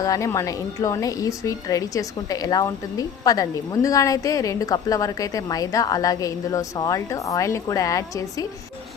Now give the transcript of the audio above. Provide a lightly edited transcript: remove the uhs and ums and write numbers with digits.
అలానే మన ఇంట్లోనే ఈ స్వీట్ రెడీ చేసుకుంటే ఎలా ఉంటుంది పదండి. ముందుగానైతే 2 కప్పుల వరకు అయితే మైదా, అలాగే ఇందులో సాల్ట్, ఆయిల్ని కూడా యాడ్ చేసి.